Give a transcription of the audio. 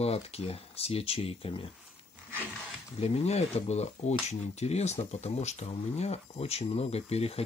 С ячейками. Для меня это было очень интересно, потому что у меня очень много переходников.